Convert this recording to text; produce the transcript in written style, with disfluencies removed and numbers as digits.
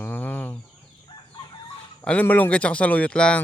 Ah. Ano, malunggay tsaka saluyot lang.